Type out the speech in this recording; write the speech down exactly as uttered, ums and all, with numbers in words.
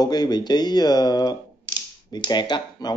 Cái vị trí uh, bị kẹt á.